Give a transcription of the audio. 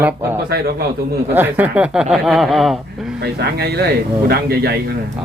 รับ เพิ่นก็ใส่ดอกเหล้าตัวมือเพิ่นใส่สาง ไปสางไงเลยกูดังใหญ่ๆนะ